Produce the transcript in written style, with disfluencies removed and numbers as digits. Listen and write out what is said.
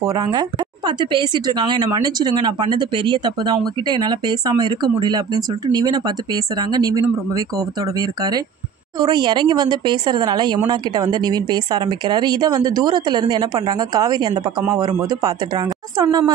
போகிறாங்க. பார்த்து பேசிட்டு இருக்காங்க. என்னை மன்னிச்சிடுங்க, நான் பண்ணது பெரிய தப்பு தான், உங்ககிட்ட என்னால் பேசாமல் இருக்க முடியல அப்படின்னு சொல்லிட்டு நிவினை பார்த்து பேசுகிறாங்க. நிவினும் ரொம்பவே கோபத்தோடவே இருக்காரு. தூரம் இறங்கி வந்து பேசுறதுனால யமுனா கிட்ட வந்து நிவின் பேச ஆரம்பிக்கிறாரு. இதை வந்து தூரத்துல இருந்து என்ன பண்றாங்க, காவேரி அந்த பக்கமாக வரும்போது பார்த்துடுறாங்க. சொன்ன.